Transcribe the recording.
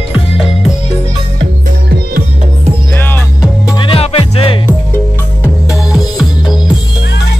Yo, ini APJ.